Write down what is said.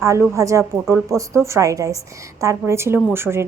আলু ভাজা, পটল পোস্ত, ফ্রাইড রাইস, তারপরে ছিল মুসুরির।